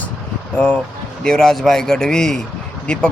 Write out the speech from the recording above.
તો દેવરાજભાઈ ગઢવી, દીપક.